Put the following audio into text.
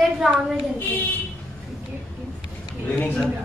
Ground में खेलते हैं। Good evening sir.